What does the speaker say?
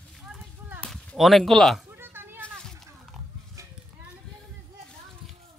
অনেকগুলা।